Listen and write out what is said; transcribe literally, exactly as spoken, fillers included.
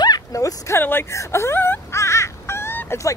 No, it's kind of like, ah, ah, ah. It's like.